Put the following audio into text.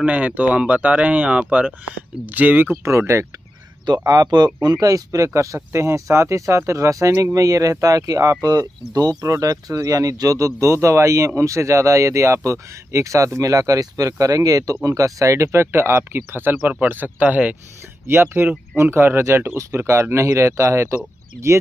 हैं तो हम बता रहे हैं यहाँ पर जैविक प्रोडक्ट, तो आप उनका स्प्रे कर सकते हैं। साथ ही साथ रासायनिक में ये रहता है कि आप दो प्रोडक्ट्स यानी जो दो दवाई हैं उनसे ज़्यादा यदि आप एक साथ मिलाकर स्प्रे करेंगे तो उनका साइड इफ़ेक्ट आपकी फसल पर पड़ सकता है या फिर उनका रिजल्ट उस प्रकार नहीं रहता है। तो ये।